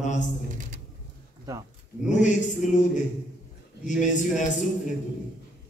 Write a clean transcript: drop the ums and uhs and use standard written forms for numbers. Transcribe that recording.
Noastre. Da. Nu exclude dimensiunea sufletului.